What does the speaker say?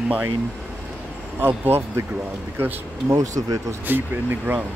Mine above the ground, because most of it was deep in the ground.